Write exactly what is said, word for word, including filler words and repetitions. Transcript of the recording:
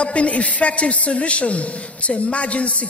Developing effective solutions to emerging.